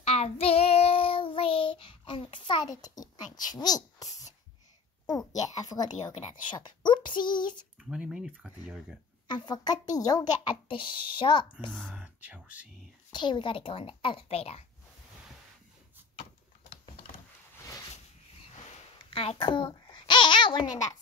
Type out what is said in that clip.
I really am excited to eat my treats. Oh, yeah, I forgot the yogurt at the shop. Oopsies. What do you mean you forgot the yogurt? I forgot the yogurt at the shop. Ah, Chelsea. Okay, we gotta go in the elevator. I call. Hey, I wanted that.